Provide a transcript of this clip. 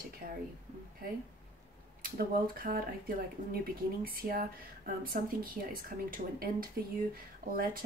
To carry, okay? The World card, I feel like new beginnings here. Something here is coming to an end for you. Let